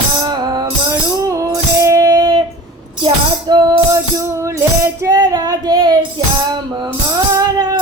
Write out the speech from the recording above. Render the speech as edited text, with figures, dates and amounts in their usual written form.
રે. ત્યાં તો ઝૂલે છે રાધે શ્યામ મારા.